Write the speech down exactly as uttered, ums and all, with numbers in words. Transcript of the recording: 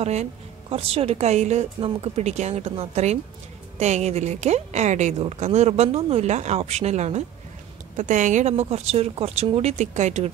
പറയാൻ കുറച്ചൊരു കയ്യിൽ നമുക്ക് പിടിക്കാൻ കിട്ടുന്ന അത്രയും തേങ്ങ ഇതിലേക്ക് ആഡ് ചെയ്ത് കൊടുക്കാം. നിർബന്ധമൊന്നുമില്ല, ഓപ്ഷണലാണ്. ഇപ്പോൾ തേങ്ങ ഇടുമ്പോൾ കുറച്ചൊരു കുറച്ചും കൂടി തിക്കായിട്ട് കിട്ടും.